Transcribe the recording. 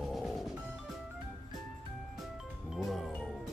Row.